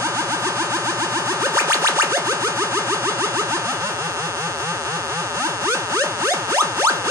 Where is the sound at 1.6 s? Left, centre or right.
Right.